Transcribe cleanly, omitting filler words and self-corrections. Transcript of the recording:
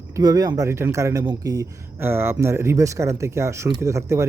কীভাবে আমরা return current এবং কি আপনার রিভার্স কারেন্ট থেকে সুরক্ষিত থাকতে পারি।